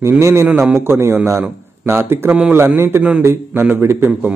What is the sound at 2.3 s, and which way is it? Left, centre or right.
Speech, centre.